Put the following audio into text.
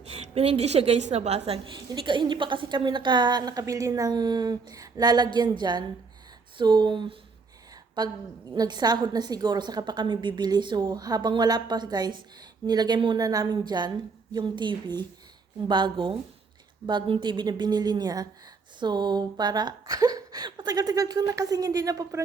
Pero hindi siya, guys, nabasag. Hindi pa kasi kami nakabili ng lalagyan dyan. So, pag nagsahod na siguro, saka pa kami bibili. So, habang wala pa, guys, nilagay muna namin dyan yung TV, yung bagong TV na binili niya. So, para matagal-tagal ko na kasi hindi na.